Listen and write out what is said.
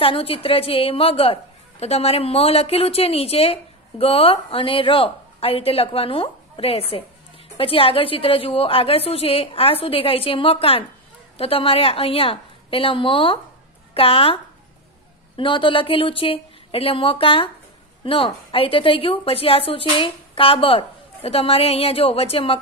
શાનું ચિત્ર છે? મગર. તો તમારે મ લખેલું છે, નીચે ગ અને ર આ રીતે લખવાનું રહેશે. પછી આગળ ચિત્ર જુઓ. આગળ શું છે? આ શું દેખાય છે? મકાન. તો તમારે અહીંયા પેલા મ કા ન તો લખેલું જ છે, એટલે મકા ન આ રીતે થઈ ગયું. પછી આ શું છે? કાબર. તો તમારે અહીંયા જો વચ્ચે.